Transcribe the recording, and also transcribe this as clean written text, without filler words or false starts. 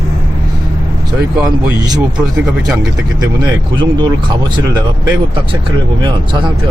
저희 거 한 뭐 25%인가 밖에 안 됐기 때문에 그 정도를 값어치를 내가 빼고 딱 체크를 해보면 차 상태가.